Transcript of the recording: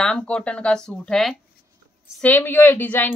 जाम cotton का suit है, same यो design.